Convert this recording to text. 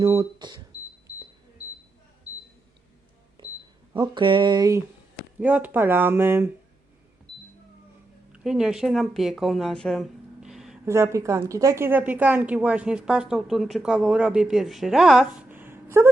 Minut. Ok. I odpalamy. I niech się nam pieką nasze zapiekanki. Takie zapiekanki właśnie z pastą tuńczykową robię pierwszy raz.